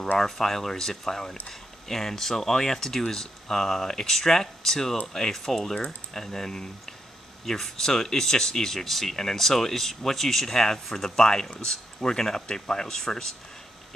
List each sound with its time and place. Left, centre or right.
0.2 s speech: centre